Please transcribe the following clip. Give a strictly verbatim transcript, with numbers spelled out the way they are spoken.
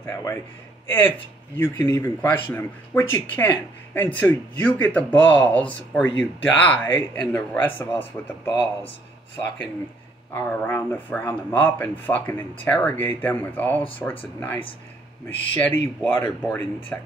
That way, if you can even question them, which you can, until you get the balls or you die, and the rest of us with the balls fucking are around to round them up and fucking interrogate them with all sorts of nice machete waterboarding techniques.